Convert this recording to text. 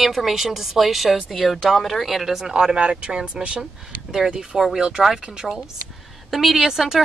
The information display shows the odometer, and it is an automatic transmission. There are the four-wheel drive controls. The media center.